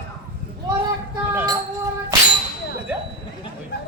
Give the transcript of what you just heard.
ஓரக்கா, ஓரக்கா.